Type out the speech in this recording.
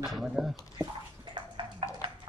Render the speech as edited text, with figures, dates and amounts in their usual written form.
Can I go?